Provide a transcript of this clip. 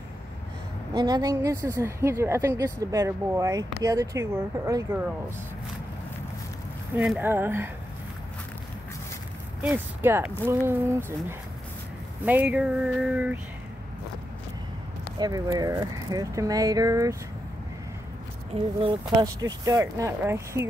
And I think this is a better boy. The other two were early girls. And it's got blooms and maters everywhere. Here's tomatoes. Here's a little cluster starting out right here.